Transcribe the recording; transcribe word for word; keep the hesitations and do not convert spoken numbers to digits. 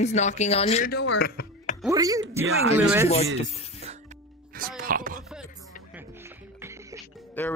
Knocking on your door. What are you doing, Yeah, Lewis? It's Papa. There.